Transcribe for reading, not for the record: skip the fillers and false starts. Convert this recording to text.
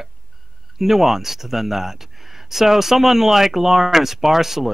nuanced than that. So someone like Lawrence Barsalou,